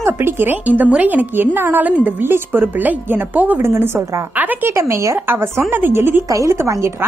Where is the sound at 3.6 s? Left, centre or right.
Right.